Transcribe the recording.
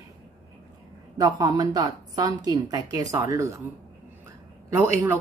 ดอกหอมมันดอกซ่อนกลิ่นแต่เกสรเหลือง เราเองเรา